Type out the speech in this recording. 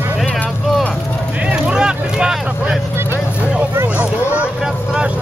Эй, Азова! Дурак ты, Паша, блядь! Прям страшно.